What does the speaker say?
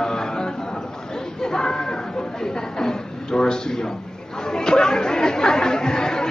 Dora's too young.